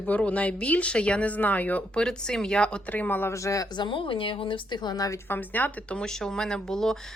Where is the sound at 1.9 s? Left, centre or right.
Centre.